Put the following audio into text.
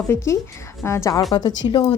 হবে কি, যাওয়ার কথা ছিল।